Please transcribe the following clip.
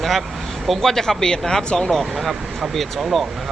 นะครับ ผมก็จะขับเบสนะครับ2ดอกนะครับขับเบส2ดอกนะครับ